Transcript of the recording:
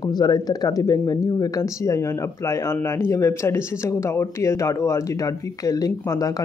زرعي ترقياتي بينڪ ۾ نيو ويڪنسي آيون آهن، اپلائي آن لائن. هيء ويب سائيٽ ڏسي سگهو ٿا ots.org.pk. Link مان توهان کان.